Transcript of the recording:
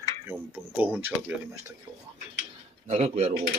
4分、5分近くやりました、今日は。長くやる方が。